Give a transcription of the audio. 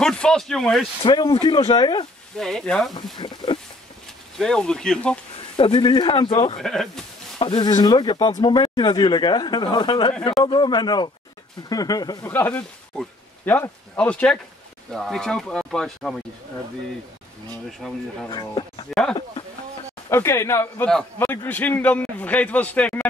Goed vast, jongens. 200 kilo, zei je? Nee. Ja. 200 kilo. Dat jullie aan, toch? Oh, dit is een leuk Japans momentje natuurlijk, hè? Dat heb je wel door, Menno. Hoe gaat het? Goed. Ja? Alles check? Ja. Niks open, een paar schrammetjes. Die... Nou, de schrammetjes gaan wel. Ja? Oké, nou, wat ik misschien dan vergeten was tegen